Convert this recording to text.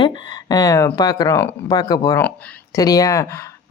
பார்க்க போகிறோம். சரியா?